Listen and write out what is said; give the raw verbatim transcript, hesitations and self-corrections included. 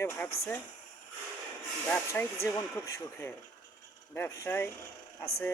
ভাবছে ব্যবসায়িক জীবন খুব সুখের, ব্যবসায় আছে।